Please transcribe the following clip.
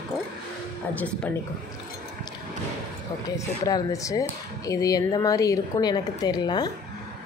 Adjust பண்ணிக்கோ. Okay, சூப்பராக இருந்துச்சு. இது எந்த மாதிரி இருக்கும்னு எனக்கு தெரில.